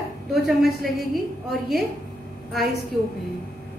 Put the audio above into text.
2 चम्मच लगेगी और ये आइस क्यूब है।